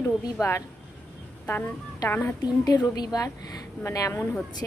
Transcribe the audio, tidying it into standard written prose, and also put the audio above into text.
রবিবার টানা তিনটে রবিবার মানে এমন হচ্ছে।